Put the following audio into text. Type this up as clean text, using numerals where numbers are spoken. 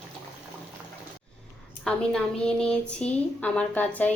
আমি নামিয়ে নিয়েছি আমার কাঁচা।